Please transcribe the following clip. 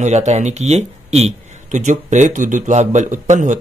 हो जाता है, यानी कि ये E। तो जो प्रेरित विद्युत वाहक बल उत्पन्न होता